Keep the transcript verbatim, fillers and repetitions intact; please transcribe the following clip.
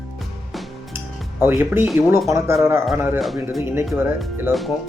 அவர் எப்படி இவ்வளோ பணக்காரராக ஆனார் அப்படின்றது இன்றைக்கி வர எல்லாருக்கும்.